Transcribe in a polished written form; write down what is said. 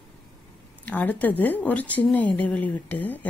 அடுத்தது ஒரு சின்ன இடைவெளி விட்டு.